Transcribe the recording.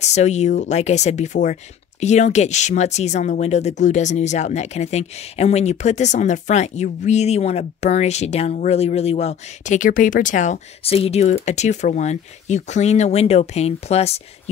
So you, like I said before, you don't get schmutzies on the window, the glue doesn't ooze out and that kind of thing. And when you put this on the front, you really want to burnish it down really, really well. Take your paper towel, so you do a 2-for-1. You clean the window pane, plus